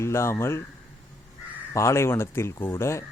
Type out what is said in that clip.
இல்லாமல் பாலைவனத்தில் கூட.